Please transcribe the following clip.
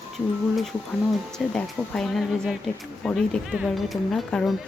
চুলগুলো শুকানো হচ্ছে। দেখো ফাইনাল রেজাল্টটা একটু পরেই দেখতে পারবে তোমরা, কারণ।